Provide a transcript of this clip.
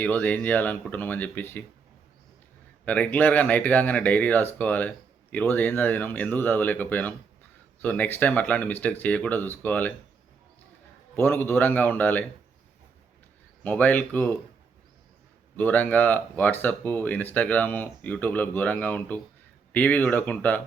ఈరోజు ఏం చేయాలనుకుంటున్నాం అని చెప్పేసి. రెగ్యులర్గా నైట్ కాగానే డైరీ రాసుకోవాలి. ఈరోజు ఏం చదివినాం, ఎందుకు చదవలేకపోయినాం, so next time అట్లాంటి మిస్టేక్ చేయకుండా చూసుకోవాలి. ఫోన్కు దూరంగా ఉండాలి. మొబైల్కు దూరంగా, వాట్సప్, ఇన్స్టాగ్రాము, యూట్యూబ్లకు దూరంగా ఉంటూ టీవీ చూడకుండా.